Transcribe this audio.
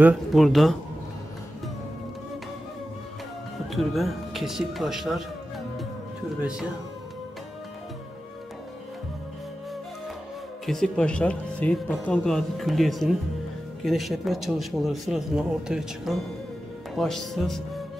Burada bu türbe Kesikbaşlar Türbesi. Kesikbaşlar Seyit Battal Gazi Külliyesi'nin genişletme çalışmaları sırasında ortaya çıkan başsız